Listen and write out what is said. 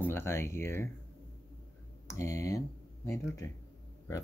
Lakay here and my daughter.